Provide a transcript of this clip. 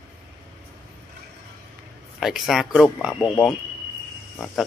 ឯកសារគ្រប់បាទបងបងបាទទឹក។